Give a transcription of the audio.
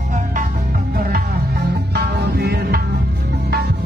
Tak pernah kau bilang.